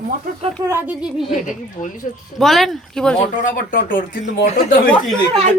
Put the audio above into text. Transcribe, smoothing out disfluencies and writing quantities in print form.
মটর টটর আগে দিয়ে ভিজিয়ে। বলেন কি বলছেন? মটর আবার টটর, কিন্তু মটর তো আমি চিনি, কিন্তু।